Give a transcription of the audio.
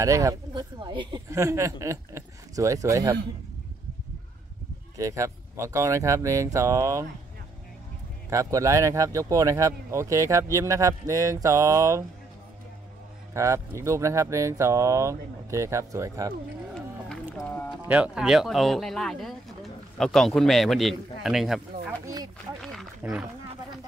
ได้ครับ มันบ่สวย สวยสวยครับ โอเคครับมองกล้องนะครับหนึ่งสองครับกดไลค์นะครับ ยกโป้นะครับ โอเคครับยิ้มนะครับหนึ่งสองครับอีกรูปนะครับหนึ่งสองโอเคครับสวยครับ เดี๋ยวเอา หลายๆเด้อ เอากล่องคุณแม่เพิ่นอีกอันหนึงครับ เอาอีกเอาอีก อันนี้